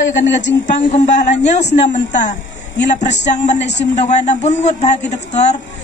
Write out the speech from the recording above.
Ïa kane ka jingpang kumba la 7 snem mynta. Ngi la pyrshang ban leit shim dawai na bun ngut bha ki doktor.